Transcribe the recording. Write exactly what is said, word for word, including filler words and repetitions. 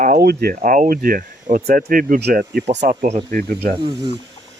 Audi, Audi, оце твій бюджет, і Passat теж твій бюджет. Угу.